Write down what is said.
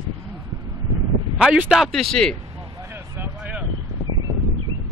How you stop this shit? Right here, stop right here.